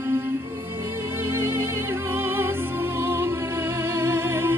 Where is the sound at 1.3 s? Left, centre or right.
Right.